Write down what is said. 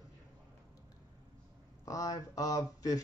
5 of 50.